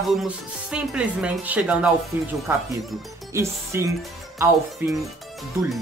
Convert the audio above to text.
Estávamos simplesmente chegando ao fim de um capítulo, e sim ao fim do